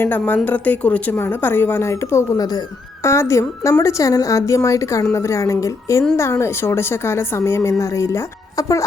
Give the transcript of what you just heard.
മന്ത്രത്തെക്കുറിച്ചുമാണ് പറയുവാനായിട്ട് പോകുന്നത്. ആദ്യം നമ്മുടെ ചാനൽ ആദ്യമായിട്ട് കാണുന്നവരാണെങ്കിൽ എന്താണ് ഷോഡശകാല സമയം എന്നറിയില്ല. അപ്പോൾ